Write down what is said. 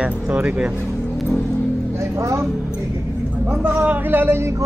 Sorry kuya. Ma'am, baka kakilala niyo yung